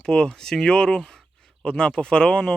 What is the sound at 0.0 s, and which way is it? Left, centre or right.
Speech, centre.